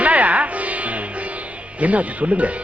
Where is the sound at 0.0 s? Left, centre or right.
Right.